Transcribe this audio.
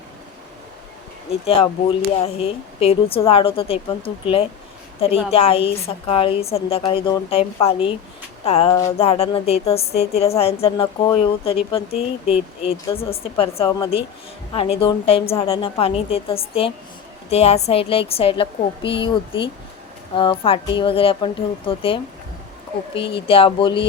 इथे अबोली आहे. पेरूचं झाड होतं ते पण तुटलंय. तर इथे आई सकाळी संध्याकाळी 2 टाईम पाणी झाडांना देत असते. तिला सांगितलं नको येऊ तरी पण ती येतच असते परसावामध्ये आणि 2 टाईम झाडांना पाणी देत असते. इथे या साईडला एक साईडला खोपी होती, फाटी वगैरे आपण ठेवतो ते खोपी. इथे अबोली.